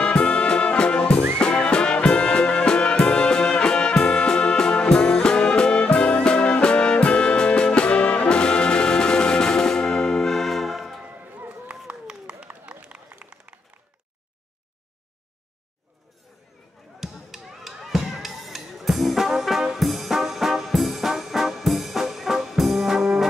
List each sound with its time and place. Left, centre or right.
0.0 s music: left; by 11.0 s centre
11.1 s run: right
17.0 s a sound: centre